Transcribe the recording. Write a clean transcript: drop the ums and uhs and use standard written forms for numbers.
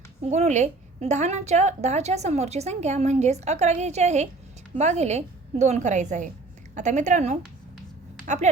गुणुले 10च्या समोरची संख्या म्हणजेच 11 घ्यायची आहे, भागिले 2 करायचं आहे. आता मित्रांनो, आपल्याला.